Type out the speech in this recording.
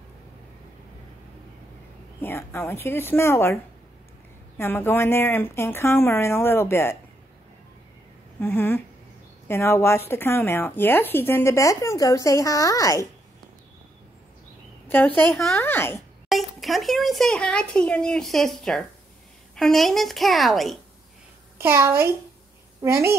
Yeah, I want you to smell her. Now I'm going to go in there and comb her in a little bit. Mm-hmm. Then I'll wash the comb out. Yeah, she's in the bedroom. Go say hi. Go say hi. Come here and say hi to your new sister. Her name is Callie. Callie, Remy.